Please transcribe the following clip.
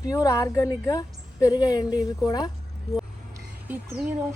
Pure ఆర్గానిక్గా పెరిగాయండి ఇవి కూడా. ఈ 3 రోస్.